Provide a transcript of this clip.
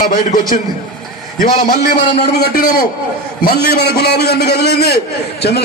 బయటకు వచ్చింది. ఇవాళ మళ్ళీ మనం నడుము కట్టినాము, మళ్ళీ మన గులాబీ దండు కదిలింది.